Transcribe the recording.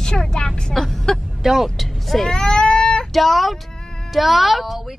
Sure, Daxon. Don't say it. Don't. Don't. No, we